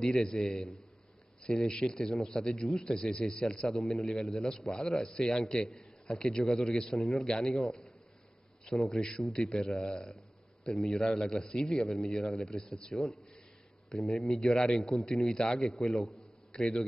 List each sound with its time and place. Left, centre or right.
0.1 s a man's voice: centre
3.8 s speech: centre
4.2 s a man's voice: centre
7.0 s speech: centre
7.2 s a man's voice: centre
8.9 s a man's voice: centre
11.0 s a man's voice: centre
12.9 s speech: centre
14.4 s a man's voice: centre
15.7 s speech: centre
16.5 s a man's voice: centre